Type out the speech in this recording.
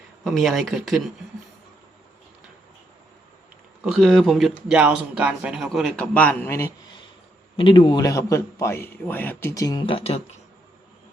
ว่ามีอะไรเกิดขึ้น ก็คือผมหยุดยาวสงกรานต์ไปนะครับ ก็เลยกลับบ้านไม่ได้ดูเลยครับ ก็ปล่อยไว้ครับ จริงๆก็จะ